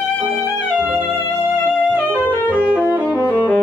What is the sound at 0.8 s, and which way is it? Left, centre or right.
Music, right.